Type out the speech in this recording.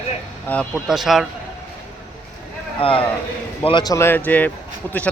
প্রত্যাশার বলা চলে যে প্রতিষ্ঠা।